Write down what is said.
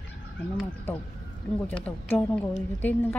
Nó mà tàu đúng rồi cho tàu cho đúng rồi tên.